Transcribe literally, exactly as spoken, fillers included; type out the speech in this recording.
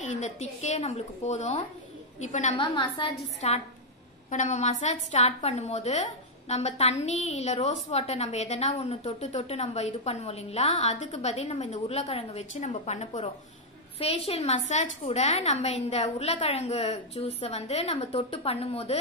இந்த திக்கே நம்மளுக்கு போதும். இப்போ நம்ம மசாஜ் ஸ்டார்ட் இப்போ நம்ம மசாஜ் ஸ்டார்ட் பண்ணும்போது நம்ம தண்ணி இல்லை ரோஸ் வாட்டர் நம்ம எதனா ஒன்று தொட்டு தொட்டு நம்ம இது பண்ணுவோம் இல்லைங்களா, அதுக்கு பதில் நம்ம இந்த உருளைக்கிழங்கு வச்சு நம்ம பண்ண போகிறோம். ஃபேஷியல் மசாஜ் கூட நம்ம இந்த உருளைக்கிழங்கு ஜூஸை வந்து நம்ம தொட்டு பண்ணும்போது.